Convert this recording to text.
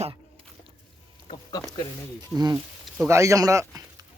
Cup cup করে নাকি? তো গাইজ, আমরা।